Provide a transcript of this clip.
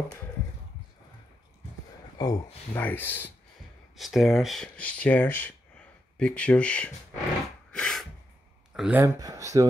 Oh, nice. Stairs, chairs, pictures. Lamp still.